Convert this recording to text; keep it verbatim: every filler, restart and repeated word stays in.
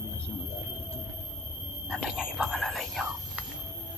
Nandun yung ibang alalay niya.